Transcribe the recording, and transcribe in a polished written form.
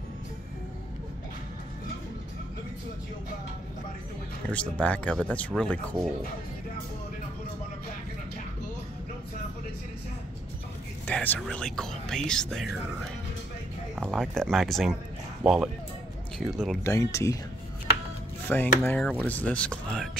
Here's the back of it. That's really cool. That is a really cool piece there. I like that magazine wallet. Cute little dainty thing there. What is this clutch?